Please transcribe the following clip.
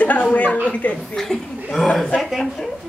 Well, Kevin. Say thank you.